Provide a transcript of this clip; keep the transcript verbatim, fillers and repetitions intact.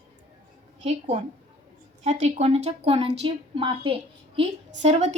हे कोन, ह्या त्रिकोणाच्या कोनांची मापे ही सर्व.